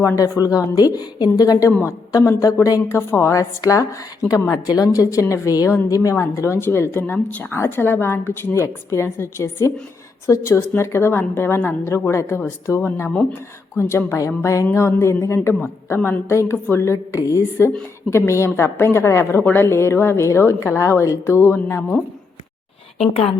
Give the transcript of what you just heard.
వండర్ఫుల్గా ఉంది. ఎందుకంటే మొత్తం అంతా కూడా ఇంకా ఫారెస్ట్లా, ఇంకా మధ్యలోంచి చిన్న వే ఉంది, మేము అందులోంచి వెళ్తున్నాం. చాలా చాలా బాగా అనిపించింది ఎక్స్పీరియన్స్ వచ్చేసి. సో చూస్తున్నారు కదా, one by one అందరూ కూడా అయితే వస్తూ ఉన్నాము. కొంచెం భయం భయంగా ఉంది, ఎందుకంటే మొత్తం అంతా ఇంకా ఫుల్ ట్రీస్, ఇంకా మేము తప్ప ఇంకా అక్కడ ఎవరు కూడా లేరు. ఆ వేలో ఇంకా అలా వెళ్తూ ఉన్నాము. ఇంకా.